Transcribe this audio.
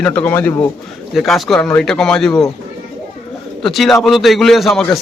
নটটা কমাই দিব, যে কাজ করানোর এটা কমাই দিব। তো চিলা আপাতত এগুলোই আছে আমার কাছে।